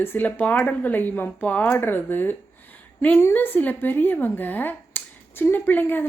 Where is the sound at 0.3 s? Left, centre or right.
Centre.